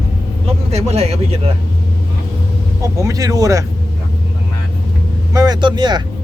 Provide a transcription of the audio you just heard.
ล้มตั้งแต่เมื่อไหร่ครับพี่กิตอะ อ๋อผมไม่ใช่ดูนะ หลักตั้งนาน ไม่ต้นเนี้ย